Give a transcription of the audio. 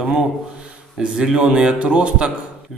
Тому зеленый отросток.